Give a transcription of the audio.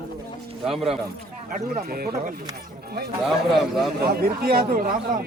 Ram Ram. Ram Ram, Ram Ram.